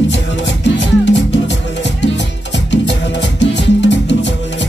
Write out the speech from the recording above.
Déjalo ahí, no lo muevas de ahí. Déjalo ahí, no lo muevas de ahí.